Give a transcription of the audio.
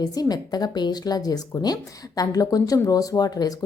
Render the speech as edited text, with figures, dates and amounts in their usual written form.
వేసి మెత్తగా పేస్ట్లా చేసుకుని దాంట్లో కొంచెం రోజ్ వాటర్ వేసుకుని.